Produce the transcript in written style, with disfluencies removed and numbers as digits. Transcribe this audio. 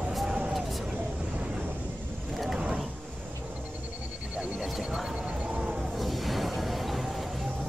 We got company. I got you guys check.